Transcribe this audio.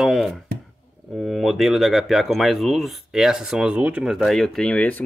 Um modelo da HPA que eu mais uso, essas são as últimas, daí eu tenho esse.